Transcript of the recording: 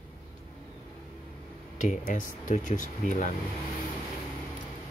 DS79.